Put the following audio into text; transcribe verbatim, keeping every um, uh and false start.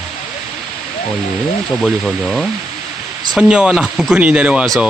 멀리 저 멀리서 선녀와 나무꾼이 내려와서.